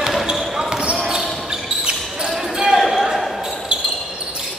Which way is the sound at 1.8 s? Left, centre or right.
Right.